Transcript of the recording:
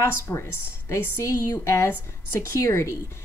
Prosperous. They see you as security.